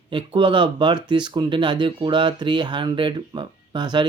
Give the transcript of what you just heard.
ఎక్కువగా బర్డ్స్ తీసుకుంటేనే, అది కూడా 300, సారీ.